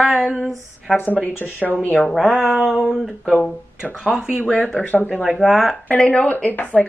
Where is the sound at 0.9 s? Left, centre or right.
Left.